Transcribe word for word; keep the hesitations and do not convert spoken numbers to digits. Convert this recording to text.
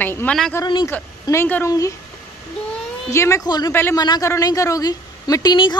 नहीं मना करो, नहीं कर, नहीं करूंगी। ये मैं खोल रही हूँ, पहले मना करो, नहीं करोगी। मिट्टी नहीं खा।